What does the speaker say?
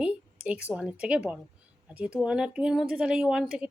X ওয়ানের থেকে বড়। আর যেহেতু ওয়ান আর টু এর মধ্যে, তাহলে এই ওয়ান থেকে।